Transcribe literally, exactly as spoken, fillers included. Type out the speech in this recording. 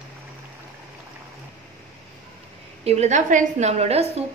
இவ்வளோதான் ஃப்ரெண்ட்ஸ் நம்மளோட சூப்பர்.